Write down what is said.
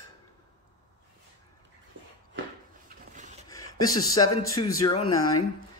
This is 7209.